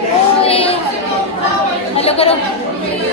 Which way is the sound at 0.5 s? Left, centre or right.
Centre.